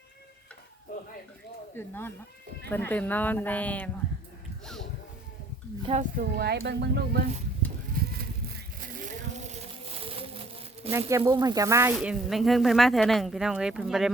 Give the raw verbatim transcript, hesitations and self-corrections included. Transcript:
ตื่นนอนเนาะ เพิ่นตื่นนอนแม่น ข้าวสวยเบิ่งเบิ่งลูกเบิ่ง นางแก้มบุ้มเพิ่นก็มาอีกหนึ่งเฮิงเพิ่นมาเทื่อหนึ่งพี่น้องเอ้ยเพิ่นบ่ได้